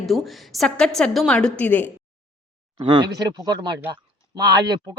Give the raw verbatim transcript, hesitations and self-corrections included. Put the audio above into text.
ಸಖತ್ ಸದ್ದು ಮಾಡುತ್ತಿದೆ. ಹೆಂಗಸರಿಗೆ ಪುಕಟ್ ಮಾಡಿದ. ಮಾ ಅಲ್ಲಿ ಪುಕ.